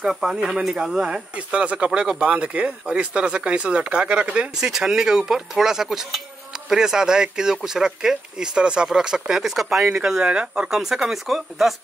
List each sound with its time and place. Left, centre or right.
0.0 s speech: centre
4.6 s speech: centre